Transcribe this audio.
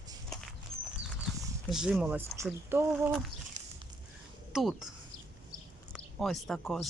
Жимолость чудово. Тут ось також.